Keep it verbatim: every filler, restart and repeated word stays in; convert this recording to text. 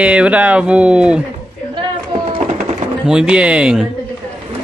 ¡Bravo! ¡Bravo! Muy bien.